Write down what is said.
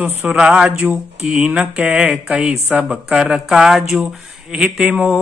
सुराजू, कीन कैकई सब कर काजू। हित।